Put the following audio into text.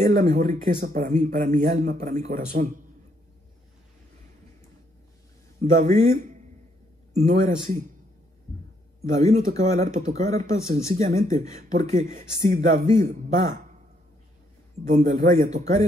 Es la mejor riqueza para mí, para mi alma, para mi corazón. David no era así. David no tocaba el arpa, tocaba el arpa sencillamente, porque si David va donde el rey a tocar el